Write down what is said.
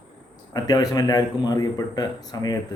അത്യാവശ്യം എല്ലാവർക്കും അറിയപ്പെട്ട സമയത്ത്.